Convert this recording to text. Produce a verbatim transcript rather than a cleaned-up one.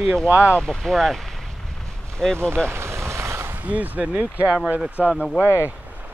Be a while before I'm able to use the new camera that's on the way.